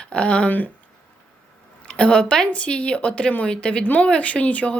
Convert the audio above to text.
пенсії, отримуєте відмову, якщо нічого.